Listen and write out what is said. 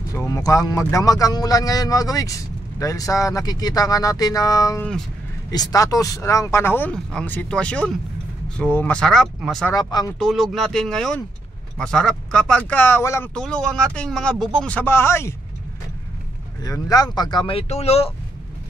So mukhang magdamag ang ulan ngayon mga gawiks, dahil sa nakikita nga natin ang status ng panahon, ang sitwasyon. So masarap, masarap ang tulog natin ngayon. Masarap kapag ka walang tulo ang ating mga bubong sa bahay. Ayun lang, pagka may tulo,